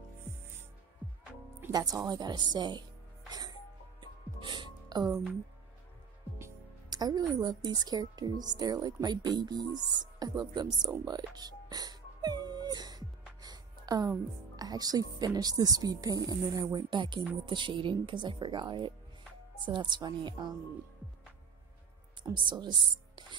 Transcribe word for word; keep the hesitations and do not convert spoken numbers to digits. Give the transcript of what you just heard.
That's all I gotta say. Um, I really love these characters. They're like my babies. I love them so much. Um, I actually finished the speed paint and then I went back in with the shading because I forgot it. So that's funny. Um, I'm still just...